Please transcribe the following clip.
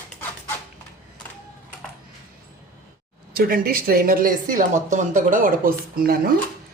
చూడండి, స్ట్రైనర్లు వేసి ఇలా మొత్తం అంతా కూడా వడపోసుకున్నాను.